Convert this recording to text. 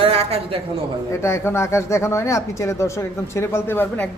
আকাশ দেখানো হয় না। এটা এখন আকাশ দেখানো হয়নি, আপনি চাইলে দর্শক একদম ছেড়ে পালতে পারবেন।